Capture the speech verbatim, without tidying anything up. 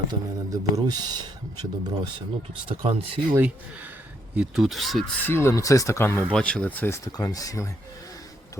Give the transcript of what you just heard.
Там я не доберусь, чи добрався. Ну, тут стакан цілий. І тут все ціле. Ну, цей стакан ми бачили, цей стакан цілий.